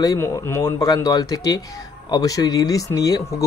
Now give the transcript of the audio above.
মোহনবাগান দল থেকে অবশ্যই রিলিজ নিয়ে হুগো।